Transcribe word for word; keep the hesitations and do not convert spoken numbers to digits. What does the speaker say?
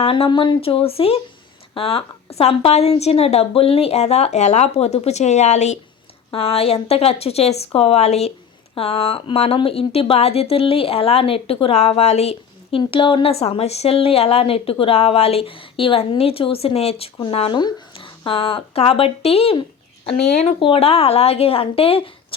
నానమ్మని చూసి సంపాదించిన డబ్బుల్ని ఎలా ఎలా పొదుపు చేయాలి, ఎంత ఖర్చు చేసుకోవాలి, మనం ఇంటి బాధ్యతల్ని ఎలా నెట్టుకు రావాలి, ఇంట్లో ఉన్న సమస్యల్ని ఎలా నెట్టుకు రావాలి, ఇవన్నీ చూసి నేర్చుకున్నాను. కాబట్టి నేను కూడా అలాగే అంటే.